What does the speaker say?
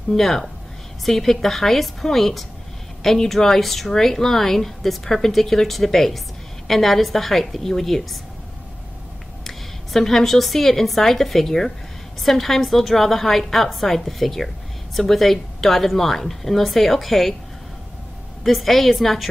No. So you pick the highest point and you draw a straight line that's perpendicular to the base, and that is the height that you would use. Sometimes you'll see it inside the figure. Sometimes they'll draw the height outside the figure, so with a dotted line, and they'll say, okay, this A is not your